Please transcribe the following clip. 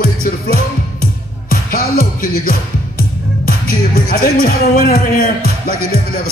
To the floor. How low can you go? Can you bring it I think we have our winner right here. Like you never, never.